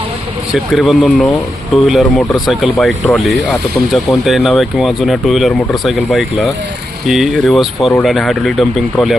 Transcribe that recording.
शेतकरी बंधूंनो, two wheeler motorcycle bike trolley. आता तुमच्या कोणत्याही नव्या किंवा जुन्या two wheeler motorcycle बाईकला ही रिव्हर्स फॉरवर्ड आणि hydraulic dumping trolley.